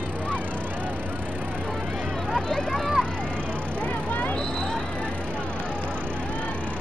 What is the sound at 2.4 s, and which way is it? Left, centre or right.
Vehicle, centre.